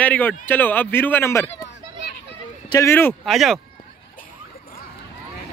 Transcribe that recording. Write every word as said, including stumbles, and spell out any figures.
Very good. चलो अब वीरू का नंबर। चल वीरू आ जाओ।